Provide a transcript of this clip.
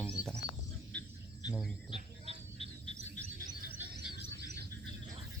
નહીં મિત્રો.